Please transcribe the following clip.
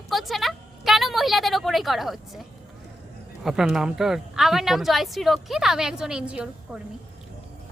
করছে না কেন? মহিলাদের ওপরেই করা হচ্ছে। আপনার নামটা আর আমার নাম জয়শ্রী রক্ষিত, আমি একজন এনজিওর কর্মী।